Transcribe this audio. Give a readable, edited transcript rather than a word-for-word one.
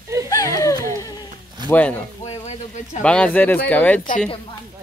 Bueno, van a hacer escabeche.